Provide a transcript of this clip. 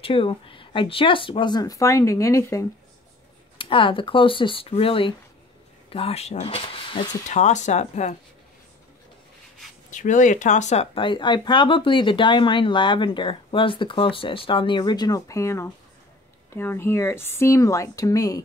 Too. I just wasn't finding anything. The closest really, gosh, that's a toss-up. It's really a toss-up. I probably, the Diamine Lavender was the closest on the original panel down here. It seemed like to me.